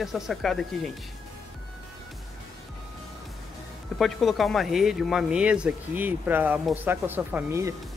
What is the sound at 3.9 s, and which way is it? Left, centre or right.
Speech, centre.